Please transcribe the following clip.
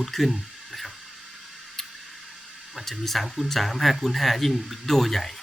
ขึ้นนะครับ มันจะมี3คูณ3 5คูณ5ยิ่ง window ใหญ่